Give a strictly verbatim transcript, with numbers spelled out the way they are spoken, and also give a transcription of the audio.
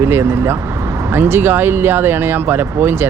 ചെയ്യുന്നില്ല. അഞ്ച് കായില്ലാതെയാണ് ഞാൻ പലപ്പോഴും.